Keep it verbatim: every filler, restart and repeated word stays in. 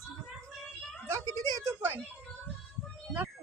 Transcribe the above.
जा किती दे तू पण.